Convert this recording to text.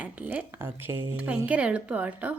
Okay. ഭയങ്കര എളുപ്പമാണ് കേട്ടോ.